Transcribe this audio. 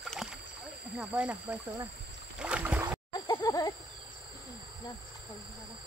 Nào bơi nào, bơi xuống nào. Nào, không ra đây.